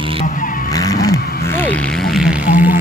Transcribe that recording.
Uy.